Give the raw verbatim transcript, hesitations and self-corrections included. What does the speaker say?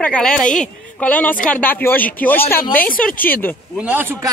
Pra galera aí, qual é o nosso cardápio hoje, que hoje tá bem sortido. O nosso